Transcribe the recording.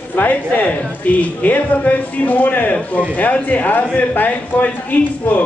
Zweite, die Käferböck Simone vom RC Abel Bike Point Innsbruck.